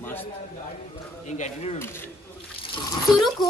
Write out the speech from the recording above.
ಸುರುಕು.